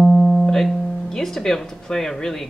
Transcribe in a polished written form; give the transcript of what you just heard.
But I used to be able to play a really